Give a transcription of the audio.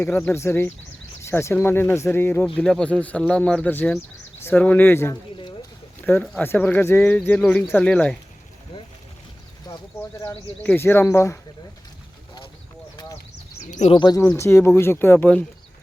एकरात nursery, शासनमान्य nursery, रोप दिल्यापासून सल्ला, मार्गदर्शन, सर्व नियोजन. तर अशा प्रकारचे जे लोडिंग चाललेलं आहे. केशर आंबा रोपाची उंची हे बघू शकतोय आपण.